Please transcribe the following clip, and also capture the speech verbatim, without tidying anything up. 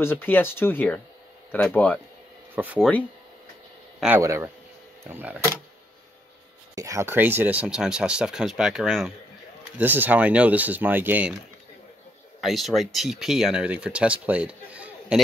Was a P S two here that I bought for forty? Ah, whatever. Don't matter. How crazy it is sometimes how stuff comes back around. This is how I know this is my game. I used to write T P on everything for test played. And